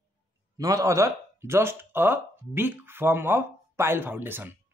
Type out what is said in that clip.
Not other, just a big form of pile foundation.